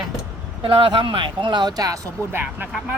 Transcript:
เวลาเราทำใหม่ของเราจะสมบูรณ์แบบนะครับมา